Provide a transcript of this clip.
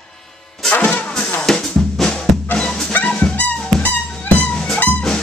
(no speech)